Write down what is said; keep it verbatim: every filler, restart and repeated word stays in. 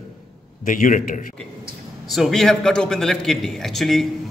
the ureter. Okay. So we have cut open the left kidney. Actually,